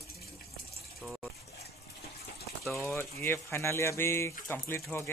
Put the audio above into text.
तो ये फाइनली अभी कंप्लीट हो गया।